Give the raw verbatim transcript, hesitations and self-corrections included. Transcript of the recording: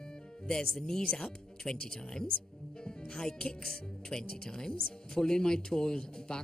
There's the knees up twenty times, high kicks twenty times, Pulling my toes back.